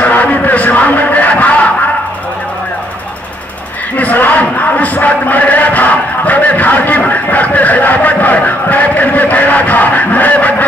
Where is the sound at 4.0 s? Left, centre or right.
Left.